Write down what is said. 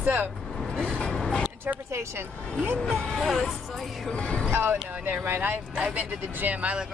So, interpretation. You know, this is all you. Oh no, never mind. I've been to the gym. I look